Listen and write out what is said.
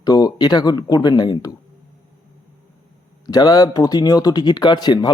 তো এটা করবেন না কিন্তু। যারা প্রতিনিয়ত টিকিট কাটছেন, ভালো।